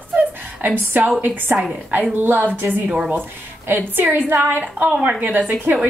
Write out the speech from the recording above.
I'm so excited. I love Disney Doorables. And Series 9, oh my goodness, I can't wait.